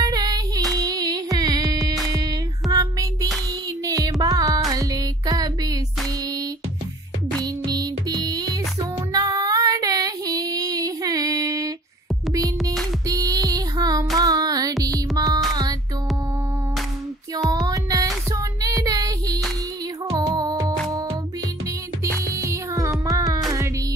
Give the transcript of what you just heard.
रहे हैं। हम दीन बाल कब से विनती सुना रहे हैं। विनती हमारी माँ तुम क्यों न सुन रही हो, विनती हमारी।